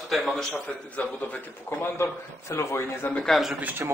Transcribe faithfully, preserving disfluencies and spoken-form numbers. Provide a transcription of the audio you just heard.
Tutaj mamy szafę w zabudowę typu Komandor. Celowo jej nie zamykałem, żebyście mogli.